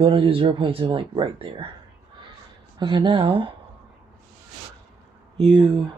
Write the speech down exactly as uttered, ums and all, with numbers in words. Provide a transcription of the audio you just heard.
You wanna do zero point seven like right there. Okay, now you